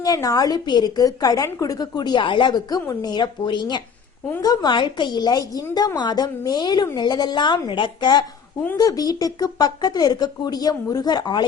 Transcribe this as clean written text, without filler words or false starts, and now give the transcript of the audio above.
4 பேருக்கு கடன் கொடுக்கக்கூடிய அளவுக்கு முன்னேற போறீங்க. உங்க வாழ்க்கையில இந்த மாதம் மேலும் நல்லதெல்லாம் நடக்க உங்க வீட்டுக்கு பக்கத்துல இருக்கக்கூடிய முருகர் ஆலய